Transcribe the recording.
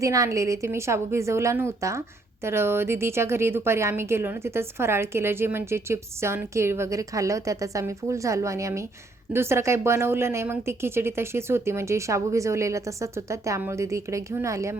दीदीनं आणलेली ती, मी शाबू भिजवला नव्हता. तर दीदीच्या घरी दुपारी आम्ही गेलो ना, तिथंच फराळ केलं, जे म्हणजे चिप्स आणि केळी वगैरे खाल्लं, त्यातच आम्ही फुल झालो आणि आम्ही दुसरं काही बनवलं नाही. मग ती खिचडी तशीच होती, म्हणजे शाबू भिजवलेला तसंच होता, त्यामुळे दीदी इकडे घेऊन आल्या.